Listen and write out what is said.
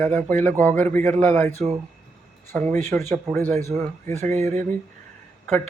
आता पहिलं गॉगर बिगरला जायचो, संगमेश्वरच्या पुढे जायचो, हे सगळे एरिया मी कट.